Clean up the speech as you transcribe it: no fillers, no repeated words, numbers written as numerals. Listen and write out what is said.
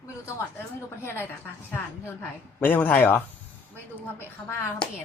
ไม่รู้จังหวัดเอ้ยไม่รู้ประเทศอะไรแต่ต่างชาติไม่ใช่คนไทย ไม่ใช่คนไทยเหรอ ไม่รู้พม่าเขมร.